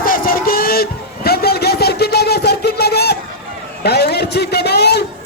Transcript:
Circuit जंगल घे, circuit लागे, circuit लागे. ड्रायव्हरची कमाल.